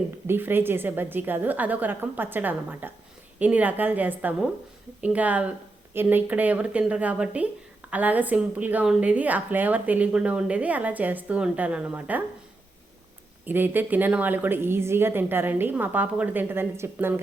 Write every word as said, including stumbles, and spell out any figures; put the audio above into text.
Deep fry చేసే బజ్జీ కాదు, అదొక రకం పచ్చడి అనమాట. ఇన్ని రకాలు చేస్తాము. ఇంకా ఎన్న ఇక్కడ ఎవరు తినరు కాబట్టి అలాగా సింపుల్గా ఉండేది, ఆ ఫ్లేవర్ తెలియకుండా ఉండేది అలా చేస్తూ ఉంటాను అనమాట. ఇదైతే తినని వాళ్ళు కూడా ఈజీగా తింటారండి. మా పాప కూడా తింటుందని చెప్తున్నాను.